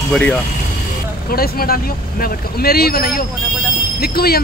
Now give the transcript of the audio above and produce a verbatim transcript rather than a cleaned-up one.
बढ़िया। थोड़ा इसमें डालियो, मैं भटका मेरी ही बनाइयो निक्कू भैया।